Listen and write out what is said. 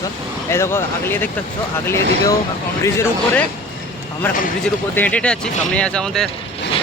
এই দেখো আগলিয়ে দেখতে পাচ্ছ, আগলিয়ে দিকেও ব্রিজের উপরে, আমরা এখন ব্রিজের উপর দিয়ে হেঁটে হেঁটে যাচ্ছি। সামনে আছে আমাদের।